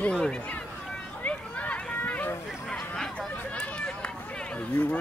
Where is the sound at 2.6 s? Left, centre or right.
Centre.